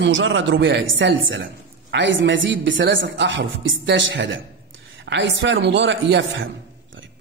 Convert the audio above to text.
مجرد رباعي سلسلة. عايز مزيد بثلاثة أحرف استشهد. عايز فعل مضارع يفهم. طيب.